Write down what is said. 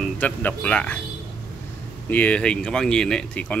Rất độc lạ. Như hình các bác nhìn ấy thì con.